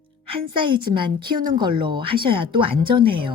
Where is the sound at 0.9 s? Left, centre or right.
Centre.